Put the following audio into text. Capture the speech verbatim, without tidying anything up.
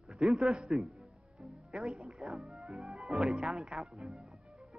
But interesting. Really think so? What a charming compliment.